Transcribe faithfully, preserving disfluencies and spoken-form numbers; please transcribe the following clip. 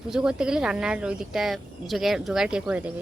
পুজো করতে গেলে রান্নার ওই দিকটা জোগাড় জোগাড় কে করে দেবে?